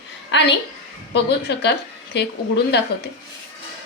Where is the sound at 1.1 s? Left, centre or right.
Left.